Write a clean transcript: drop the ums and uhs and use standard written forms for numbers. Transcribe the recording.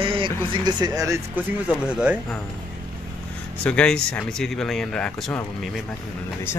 ए कोचिङको, अरे कोचिङ पो चल्दैछ त है। सो गाइस, हामी चाहिँ यति बेला यहाँनिर आएको छौँ। अब मेमे माथि हुनुहुँदो रहेछ।